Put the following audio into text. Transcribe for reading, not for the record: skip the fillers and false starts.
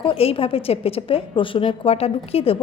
এইভাবে চেপে চেপে রসুনের কোয়াটা ঢুকিয়ে দেবো।